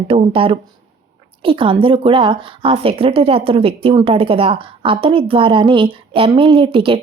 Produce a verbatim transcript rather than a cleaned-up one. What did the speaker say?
అంటూ ఉంటారు. ఇక అందరూ కూడా ఆ సెక్రటరీ అతను వ్యక్తి ఉంటాడు కదా, అతని ద్వారానే ఎమ్మెల్యే టికెట్.